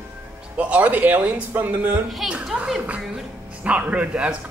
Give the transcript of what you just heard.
Well, are the aliens from the moon? Hank, don't be rude. It's not rude to ask.